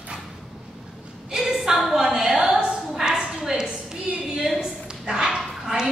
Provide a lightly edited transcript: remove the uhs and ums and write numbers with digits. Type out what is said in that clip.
It is someone else who has to experience that kind.